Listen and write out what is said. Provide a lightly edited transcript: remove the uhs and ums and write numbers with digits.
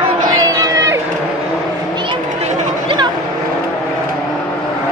Ik heb